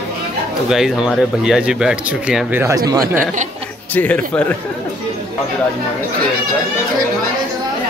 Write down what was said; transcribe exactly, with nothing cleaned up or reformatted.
तो गाइज हमारे भैया जी बैठ चुके हैं, विराजमान है चेयर पर, विराजमान है चेयर पर।